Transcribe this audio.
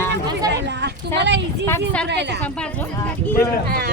तुम्हाला इझी.